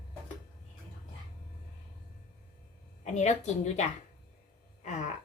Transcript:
นี่พี่น้องจ้ะ อันนี้เรากินอยู่จ้ะ